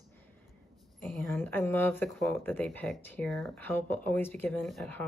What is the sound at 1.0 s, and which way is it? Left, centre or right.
Speech, centre.